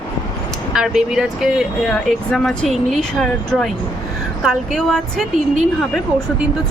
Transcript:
আর বেবির আজকে এক্সাম আছে ইংলিশ আর ড্রয়িং, কালকেও আছে, 3 দিন হবে, পরশু দিন তো।